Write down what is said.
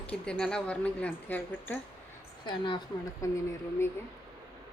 ಹಾಕಿದ್ದೇನೆಲ್ಲ ಒಣಗಲಿ ಅಂತ ಹೇಳ್ಬಿಟ್ಟು fan of ಮಾಡಕ್ಕೆ ಬಂದೀನಿ ರೂಮಿಗೆ.